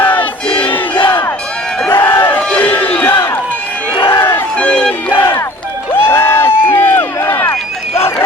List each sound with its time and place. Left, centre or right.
0.0 s battle cry: left
1.9 s a sound: left
2.4 s crowd: left
2.6 s crowd: left
4.1 s crowd: left
4.5 s crowd: left
5.1 s a sound: left
5.9 s crowd: left
7.3 s run: left